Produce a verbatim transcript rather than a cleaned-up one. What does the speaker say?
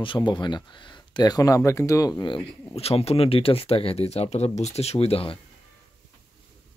সম্ভব হয় না। তো এখন আমরা কিন্তু সম্পূর্ণ ডিটেলস দেখাই দিই, আপনারা বুঝতে সুবিধা হয়।